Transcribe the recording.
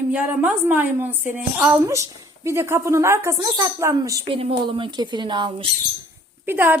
Yaramaz maymun seni almış. Bir de kapının arkasına saklanmış, benim oğlumun kefirini almış. Bir daha.